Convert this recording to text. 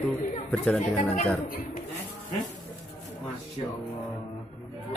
Berjalan dengan lancar. Masya Allah.